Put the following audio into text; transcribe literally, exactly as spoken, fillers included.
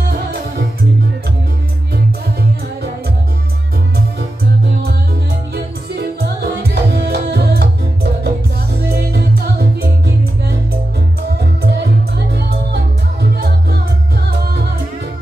Hidup di dunia kaya raya, kemewahan yang serba ada, tapi tak pernah kau pikirkan dari mana uang kau dapatkan.